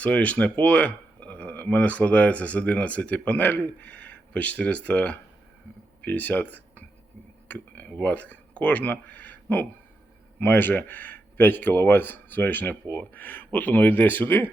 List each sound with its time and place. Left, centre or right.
0.0 s speech: centre